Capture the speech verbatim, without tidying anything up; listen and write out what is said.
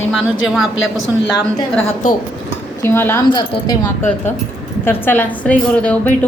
माणूस जेव्हा आपल्यापासून लांब राहतो किंवा लांब जातो तेव्हा कळतं. तर चला, श्री गुरुदेव, भेटू.